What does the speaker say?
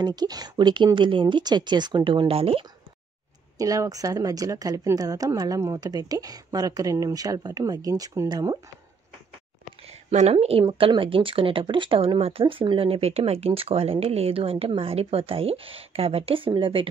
మనకి ఉడికింది లేనిది చెక్ చేసుకుంటూ ఉండాలి. ఇలా ఒకసారి మధ్యలో కలిపిన తర్వాత మళ్ళీ మూత పెట్టి మరొక 2 నిమిషాల పాటు మగ్గించుకుందాము. మనం ఈ ముక్కలు మగ్గించుకునేటప్పుడు స్టవ్ను మాత్రం సిమ్లోనే పెట్టి మగ్గించుకోవాలండి, లేదు అంటే మాడిపోతాయి. కాబట్టి సిమ్లో పెట్టి.